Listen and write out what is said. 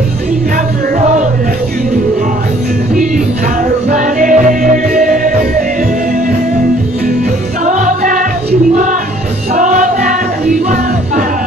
Chasing after all that you are, we are running. It's all that you want, it's all that we want.